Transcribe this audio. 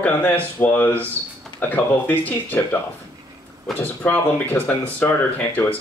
On this was a couple of these teeth chipped off, which is a problem because then the starter can't do its